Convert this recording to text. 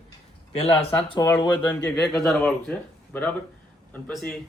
પેલા 700 વાળું હોય તો એમ કે 1000 વાળું છે, બરાબર? અને પછી.